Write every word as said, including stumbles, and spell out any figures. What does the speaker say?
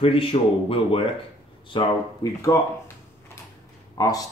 Pretty sure will work. So we've got our